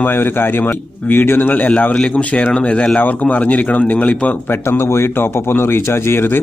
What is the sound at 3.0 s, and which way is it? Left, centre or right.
Speech, left.